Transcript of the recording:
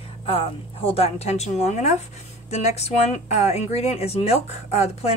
Hold that intention long enough. The next one ingredient is milk. The plant.